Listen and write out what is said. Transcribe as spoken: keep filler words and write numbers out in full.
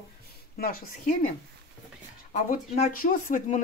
Нашей схеме. А вот начесывать мы.